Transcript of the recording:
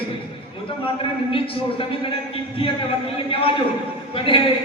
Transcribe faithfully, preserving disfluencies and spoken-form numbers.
હું તો માત્ર નિમિત્ત છું. તમે કદાચ તીર્થી કે વકીલને કહેવા જો પણ.